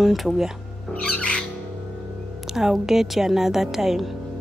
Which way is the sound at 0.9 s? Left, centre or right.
Left.